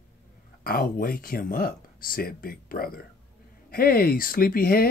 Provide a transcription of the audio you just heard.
I'll wake him up, said Big Brother. Hey, sleepyhead.